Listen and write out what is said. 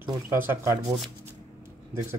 छोटा सा कार्डबोर्ड देख सकते।